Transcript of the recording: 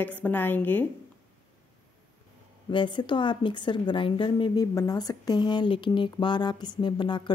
बनाएंगे। वैसे तो आप मिक्सर ग्राइंडर में भी बना सकते हैं, लेकिन एक बार आप इसमें बनाकर।